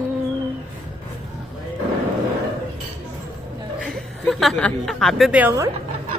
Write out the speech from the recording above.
হাতে দে আমার।